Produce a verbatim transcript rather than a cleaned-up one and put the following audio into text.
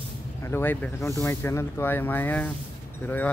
Hello भाई, welcome to my channel. तो आज हम आए हैं फिरोजाबाद।